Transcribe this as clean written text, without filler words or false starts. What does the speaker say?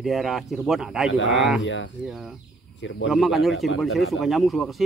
Daerah Cirebon ada ini mah. Iya. Iya. Cirebon. Cuma kan di Cirebon sini suka nyamuk suka ke sini.